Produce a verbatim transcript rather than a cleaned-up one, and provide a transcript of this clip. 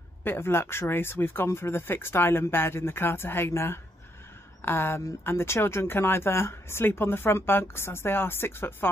Bit of luxury, so we've gone for the fixed island bed in the Cartagena. Um, and the children can either sleep on the front bunks, as they are six foot five.